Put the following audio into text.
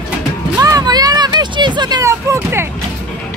Mamă, iar aveți 500 de puncte!